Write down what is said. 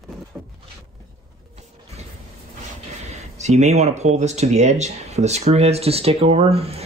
So you may want to pull this to the edge for the screw heads to stick over.